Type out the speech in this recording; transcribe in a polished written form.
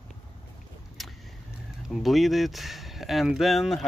Bleed it, and then